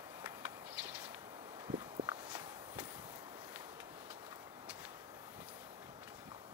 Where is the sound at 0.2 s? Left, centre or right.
Centre.